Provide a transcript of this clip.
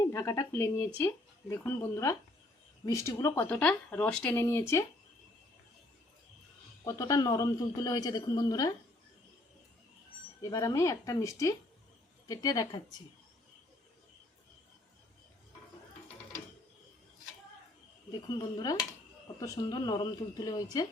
ঢাকাটা খুলে নিয়েছি। দেখুন বন্ধুরা, মিষ্টিগুলো কতটা রস টেনে নিয়েছে, কতটা নরম তুলতুলে হয়েছে দেখুন বন্ধুরা। এবার আমি একটা মিষ্টি কেটে দেখাচ্ছি। দেখুন বন্ধুরা, কত সুন্দর নরম তুলতুলে হয়েছে।